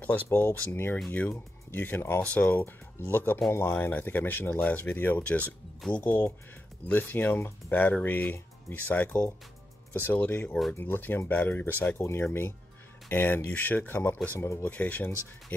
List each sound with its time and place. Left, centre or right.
0.0 s speech: left
12.0 s speech: left
14.4 s speech: left
14.7 s speech: left